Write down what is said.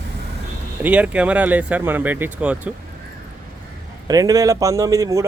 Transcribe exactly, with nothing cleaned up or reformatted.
Rear camera లేదు sir, మనం పెట్టించుకోవచ్చు. రెండు వేల పంతొమ్మిది మూడు.